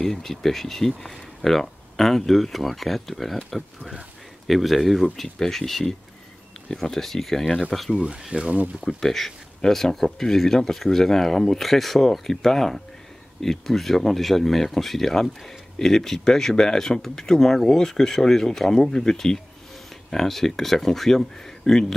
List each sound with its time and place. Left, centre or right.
0.0 s speech: centre
8.2 s speech: centre
8.8 s speech: centre